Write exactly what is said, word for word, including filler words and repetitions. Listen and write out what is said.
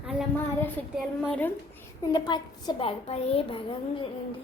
അലമാര, ഫിത്തി അലമാരും എന്റെ പച്ച ബാഗ്, പഴയ ബാഗ്.